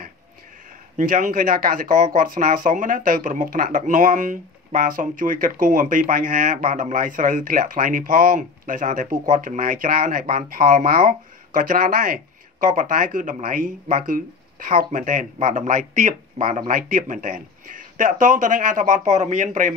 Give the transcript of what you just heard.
អញ្ចឹងឃើញថាកសិករគាត់ស្នើសុំណាទៅប្រមុខថ្នាក់ដឹកនាំ បាទ សូមជួយគិតគូរអំពីបញ្ហាបាទតម្លៃស្រូវធ្លាក់ថ្លៃនេះផង ដោយសារតែពួកគាត់ចំណាយច្រើន ហើយបានផលមកក៏ច្រើនដែរ ក៏ប៉ុន្តែគឺតម្លៃបាទគឺថោកមែនទែន បាទតម្លៃទាប បាទតម្លៃទាបមែនទែន។ តកតងទៅនឹងអត្ថបទព័ត៌មានប្រិ